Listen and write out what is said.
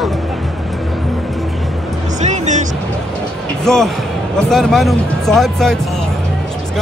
Ich sehe nicht. So, was ist deine Meinung zur Halbzeit? Ich muss